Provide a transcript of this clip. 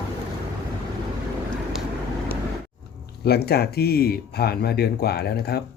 หลังจากที่ผ่านมาเดือนกว่าแล้วนะครับ